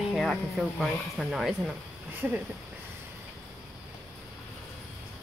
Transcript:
Hair I can feel going across my nose and I'm.